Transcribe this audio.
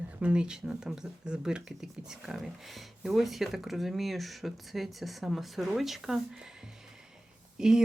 Хмельниччина, там збірки такі цікаві. І ось я так розумію, що це ця сама сорочка. І